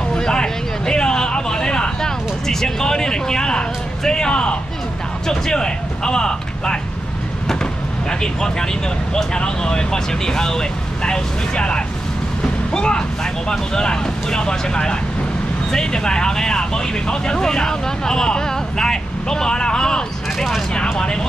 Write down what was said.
来，你咯，啊无你啦，1000块你就惊啦，这吼，足少的，好无？来，不要紧，我听恁的，我听老大的，看生理较好的。来，有想欲食来，500，来500块来，不要大钱来来，这一定内行的啦，无伊袂讲点这啦，好无？来，拢无啦吼，来，没关系啦，啊无呢，我。